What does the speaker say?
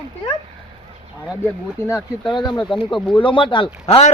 મારા બે ગોતી નાખી તરત હમણાં. તમે કોઈ બોલો મત હાલ. હા.